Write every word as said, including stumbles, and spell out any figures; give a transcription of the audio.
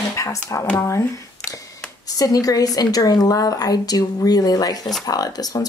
I'm gonna pass that one on. Sydney Grace Enduring Love. I do really like this palette. This one's